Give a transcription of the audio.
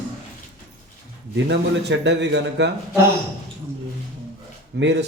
దినములు చెడ్డవి గనుక మీరు.